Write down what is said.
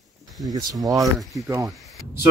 Let me get some water and keep going. So